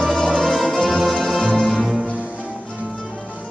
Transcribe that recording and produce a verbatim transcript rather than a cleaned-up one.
(no speech)